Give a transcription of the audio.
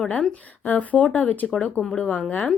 Photo வச்சு கூட கும்பிடுவாங்க.